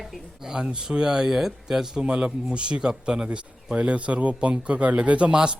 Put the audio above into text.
अनसुया आई आहेत, त्याच तुम्हाला मुशी कापताना दिसत. पहिले सर्व पंख काढले, त्याचा मांस.